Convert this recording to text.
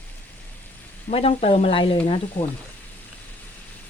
ไม่ต้องเติมอะไรเลยนะทุกคน